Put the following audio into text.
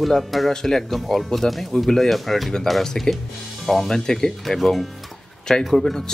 আপনারা আসলে একদম অল্প দামে ওইগুলোই আপনারা নেবেন দারাজ থেকে, অনলাইন থেকে, এবং ট্রাই করবেন।